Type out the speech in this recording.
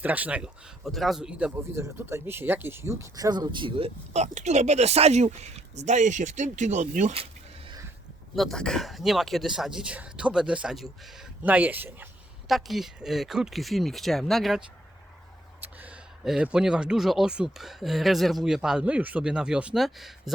Strasznego. Od razu idę, bo widzę, że tutaj mi się jakieś juki przewróciły, które będę sadził, zdaje się, w tym tygodniu. No tak, nie ma kiedy sadzić, to będę sadził na jesień. Taki krótki filmik chciałem nagrać, ponieważ dużo osób rezerwuje palmy już sobie na wiosnę.